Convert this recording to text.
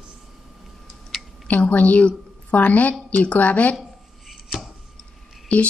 And when you find it, you grab it. You